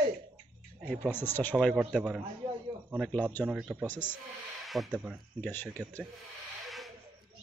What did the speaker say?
এই প্রসেসটা সবাই করতে পারেন, অনেক লাভজনক একটা প্রসেস করতে পারেন গ্যাসের ক্ষেত্রে।